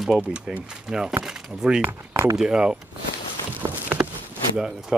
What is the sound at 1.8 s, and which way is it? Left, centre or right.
Speech, right.